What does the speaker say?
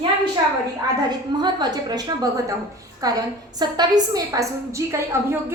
या विषयावरील आधारित महत्त्वाचे प्रश्न बघत आहोत, कारण 27 मे पासून जी काही अभियोग्य.